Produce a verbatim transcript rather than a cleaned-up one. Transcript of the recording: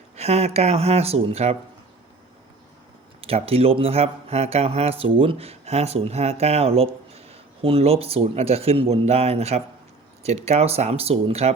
ห้าเก้าห้าศูนย์ ครับ จับที่ลบนะครับ ห้าเก้าห้าศูนย์ ห้าศูนย์ห้าเก้า ลบ หุ้นลบศูนย์อาจจะขึ้นบนได้นะครับ เจ็ดเก้าสามศูนย์ ครับ